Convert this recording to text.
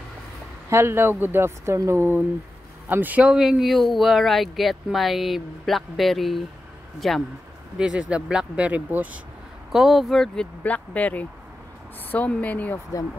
Hello, good afternoon. I'm showing you where I get my blackberry jam. This is the blackberry bush covered with blackberry. So many of them.